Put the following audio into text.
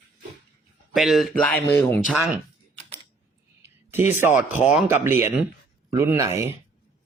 เป็นลายมือของช่าง ที่สอดคล้องกับเหรียญรุ่นไหน